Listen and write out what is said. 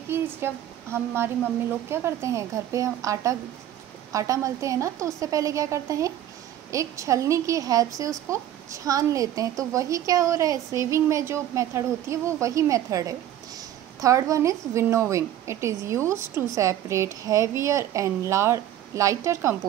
कि जब हमारी मम्मी लोग क्या करते हैं, घर पे हम आटा मलते हैं ना, तो उससे पहले क्या करते हैं, एक छलनी की हेल्प से उसको छान लेते हैं। तो वही क्या हो रहा है, सेविंग में जो मेथड होती है वो वही मेथड है। Third one is winnowing. It is used to separate heavier and lighter components.